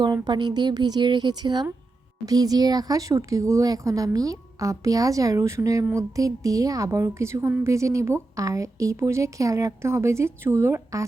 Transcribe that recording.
গরম পানি দিয়ে ভিজিয়ে রেখেছিলাম। ভিজিয়ে রাখা শুটকিগুলো এখন আমি পেঁয়াজ আর রসুনের মধ্যে দিয়ে আবারও কিছুক্ষণ ভেজে নিব। আর এই পর্যায়ে খেয়াল রাখতে হবে যে চুলোর